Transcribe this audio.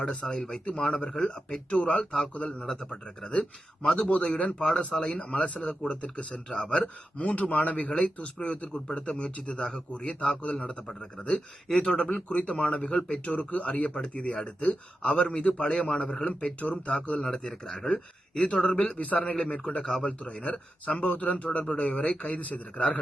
பாடசாலையில் வைத்து மாணவர்கள் பெற்றோரால் தாக்குதல் நடத்தப்பட்டிருக்கிறது. மதுபோதையுடன் பாடசாலையின் மலசல கூடத்திற்கு சென்ற அவர் 3 மாணவிகளை துஷ்பிரயோகத்திற்கு உட்படுத்த முயற்சித்ததாக கூறிய தாக்குதல் நடத்தப்பட்டிருக்கிறது. இது தொடர்பில் குறித்த மாணவிகள் பெற்றோருக்கு அறியப்படுத்தியதை அடுத்து அவர் மீது பழைய மாணவர்களும் பெற்றோரும் தாக்குதல் நடத்தியிருக்கிறார்கள். இது தொடர்பில் விசாரணைகளை மேற்கொண்ட காவல்துறையினர் சம்பவத்துடன் தொடர்புடையவரை கைது செய்திருக்கிறார்கள்.